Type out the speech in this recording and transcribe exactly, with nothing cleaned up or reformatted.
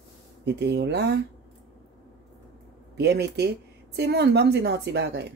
Mete yo la. Byen mete. Timoun, ban m di nou ti bagay.